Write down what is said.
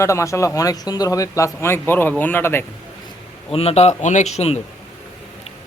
ওড়নাটা মাশাআল্লাহ অনেক সুন্দর হবে, প্লাস অনেক বড় হবে। ওড়নাটা দেখেন, ওড়নাটা অনেক সুন্দর।